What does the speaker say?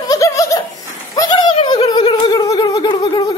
पकड़ पकड़ पकड़ पकड़ पकड़ पकड़ पकड़ पकड़ पकड़।